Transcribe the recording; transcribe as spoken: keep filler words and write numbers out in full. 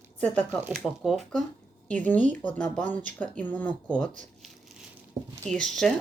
Це така упаковка, і в ній одна баночка імунокод. І ще